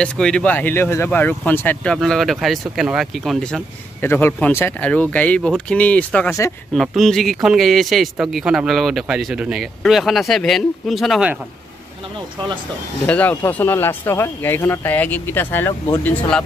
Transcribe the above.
কৰি দিব, আহিলেও হৈ যাব। আৰু ফ্ৰণ্ট ছাইডটো আপোনালোকক দেখুৱাই দিছোঁ কেনেকুৱা কি কণ্ডিশ্যন। এইটো হ'ল ফ্ৰণ্ট ছাইড। আৰু গাড়ী বহুতখিনি ষ্টক আছে, নতুন যিকেইখন গাড়ী আহিছে ষ্টককেইখন আপোনালোকক দেখুৱাই দিছোঁ ধুনীয়াকৈ। আৰু এখন আছে ভেন, কোন চনৰ হয় এখন? এখন আপোনাৰ 18 লাষ্টৰ। 2018 চনৰ লাষ্টৰ হয়। গাড়ীখনৰ টায়াৰ গিপকেইটা চাই লওক, বহুত দিন চলা।